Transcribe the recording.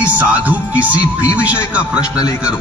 साधु किसी भी विषय का प्रश्न लेकर।